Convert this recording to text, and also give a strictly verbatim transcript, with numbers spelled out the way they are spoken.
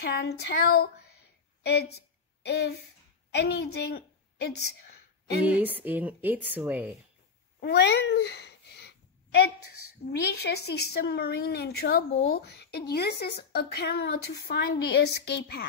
Can tell it if anything it's in, Is in its way. When it reaches the submarine in trouble, it uses a camera to find the escape hatch.